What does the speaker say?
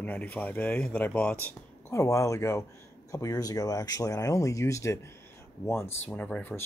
95A that I bought quite a while ago, a couple years ago actually, and I only used it once whenever I first